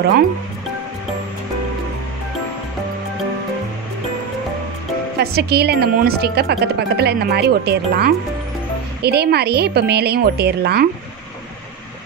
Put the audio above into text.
போகிறோம். ஃபஸ்ட்டு கீழே இந்த 3 ஸ்டிக்கை பக்கத்து பக்கத்தில் இந்த மாதிரி ஒட்டிடலாம். இதே மாதிரியே இப்போ மேலேயும் ஒட்டிடலாம்.